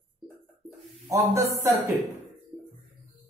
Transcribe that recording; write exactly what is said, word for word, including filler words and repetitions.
of the circuit.